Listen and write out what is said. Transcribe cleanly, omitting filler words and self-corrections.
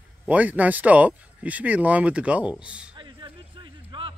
Why? No, stop. You should be in line with the goals. Hey, is our mid-season draft?